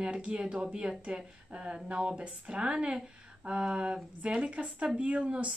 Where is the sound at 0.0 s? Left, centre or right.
Right.